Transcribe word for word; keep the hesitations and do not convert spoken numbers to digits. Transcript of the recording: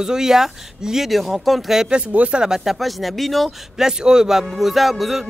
Bozoya lieu de rencontre, place bosala batapage na bino, place oyo boza.